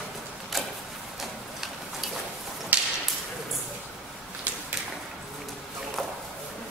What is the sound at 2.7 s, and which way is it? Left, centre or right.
Whip, right.